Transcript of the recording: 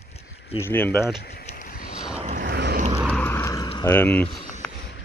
Usually in bed.